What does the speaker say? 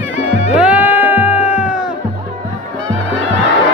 (no speech)